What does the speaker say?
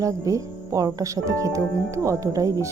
লাগবে, পরোটার সাথে খেতেও কিন্তু অতটাই বেশি।